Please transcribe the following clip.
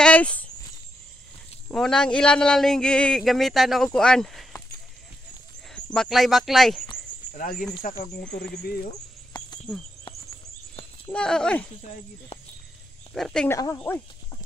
Guys. Mo nang ilan na lang ning gamitan og kuan. Baklay-baklay. Lagi ni sa kag motor gabi oh. Na oy. Perting na ah, oy.